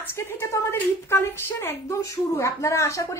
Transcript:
আজকে থেকে তো আমাদের ঈদ কালেকশন একদম শুরু। আপনারা আশা করি।